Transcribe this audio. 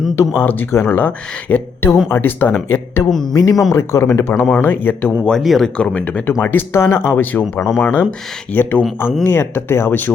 എന്തും ആർജിക്കാനുള്ള ഏറ്റവും അടിസ്ഥാനം, ഏറ്റവും മിനിമം റിക്വയർമെൻറ്റ് പണമാണ്. ഏറ്റവും വലിയ റിക്വയർമെൻറ്റും ഏറ്റവും അടിസ്ഥാന ആവശ്യവും പണമാണ്. ഏറ്റവും അങ്ങേയറ്റത്തെ ആവശ്യവും.